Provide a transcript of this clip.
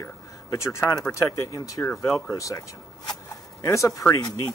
But you're trying to protect that interior Velcro section. And it's a pretty neat